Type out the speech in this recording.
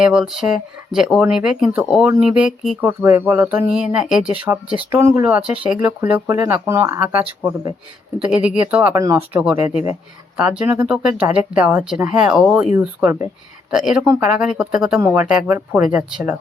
বলছে যে ও নিবে, কিন্তু ও নিবে কি করবে বলো তো, নিয়ে না এই যে সব যে স্টোনগুলো আছে সেগুলো খুলে খুলে না কোনো আকাজ করবে, কিন্তু এদিকে তো আবার নষ্ট করে দিবে, তার জন্য কিন্তু ওকে ডাইরেক্ট দেওয়া হচ্ছে না। হ্যাঁ, ও ইউজ করবে। তো এরকম কাড়াকাড়ি করতে করতে মোবাইলটা একবার পড়ে যাচ্ছিলো।